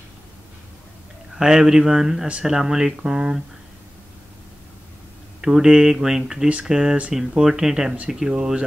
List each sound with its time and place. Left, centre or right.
1.4 s speech: centre
5.4 s speech: centre